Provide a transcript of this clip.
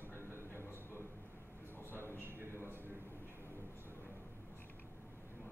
În calitate de ambasador responsabil și de relațiile Republicii Moldova cu țările noastre.